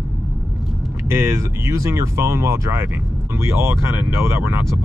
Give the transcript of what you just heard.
Is using your phone while driving. And we all kind of know that we're not supposed